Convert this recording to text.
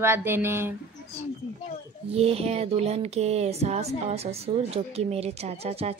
देने। ये है दुल्हन के सास और ससुर, जो कि मेरे चाचा चाची।